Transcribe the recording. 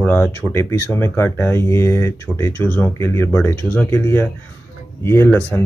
थोड़ा छोटे पीसों में काटा है, ये छोटे चूज़ों के लिए, बड़े चूज़ों के लिए है। ये लहसुन।